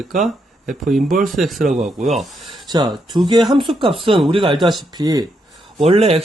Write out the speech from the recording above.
그러니까 f inverse x라고 하고요. 자, 두 개의 함수값은 우리가 알다시피 원래.